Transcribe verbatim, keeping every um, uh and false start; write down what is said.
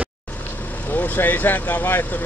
Uusi se isäntä on vaihtunut.